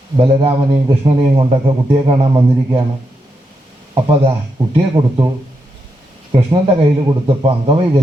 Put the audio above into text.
ബലരാമനെയും കൃഷ്ണനെയും കൊണ്ടൊക്കെ കുട്ടിയെ കാണാൻ വന്നിരിക്കുകയാണ്. അപ്പം അതാ കുട്ടിയെ കൊടുത്തു. കൃഷ്ണന്റെ കയ്യിൽ കൊടുത്തപ്പോൾ.